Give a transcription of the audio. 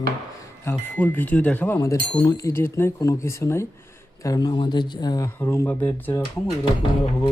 Full video দেখাবো। আমাদের কোনো এডিট নাই, কোনো কিছু নাই, কারণ আমাদের রুম বা বেড যেরকম ওইরকম আমরা।